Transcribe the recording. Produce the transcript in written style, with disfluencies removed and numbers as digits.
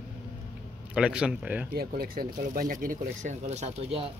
Collection Pak ya? Iya, collection. Kalau banyak ini collection, kalau satu aja.